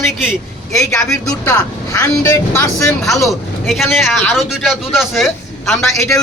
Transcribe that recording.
কি এই গাভীর দুধটা 100% ভালো। এখানে আরো দুইটা দুধ আছে, আমরা এটা।